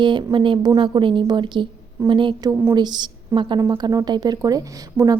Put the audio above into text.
মানে বোনা করে নিব আর কি, মানে একটু মরিচ মাখানো মাখানো টাইপের করে বোনা।